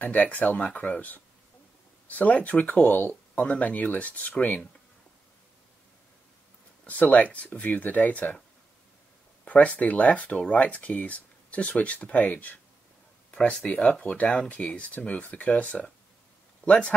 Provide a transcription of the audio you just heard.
and Excel macros. Select Recall on the menu list screen. Select View the Data. Press the left or right keys to switch the page. Press the up or down keys to move the cursor. Let's